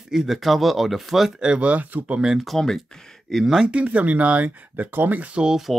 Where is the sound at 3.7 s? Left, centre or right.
Right.